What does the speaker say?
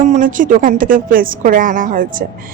মনে হচ্ছে দোকান থেকে প্রেস করে আনা হয়েছে।